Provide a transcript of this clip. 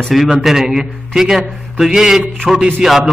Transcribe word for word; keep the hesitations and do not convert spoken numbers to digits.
भी बनते रहेंगे, ठीक है। तो ये एक छोटी सी आप लोग।